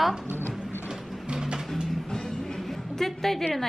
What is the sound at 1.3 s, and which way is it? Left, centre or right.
Music, centre.